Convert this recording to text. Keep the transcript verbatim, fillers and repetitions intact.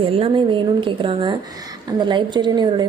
எல்லாமே வேணும்னு கேட்குறாங்க. அந்த லைப்ரரியன் இவருடைய.